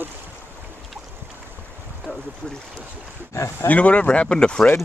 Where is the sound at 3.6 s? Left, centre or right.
Left.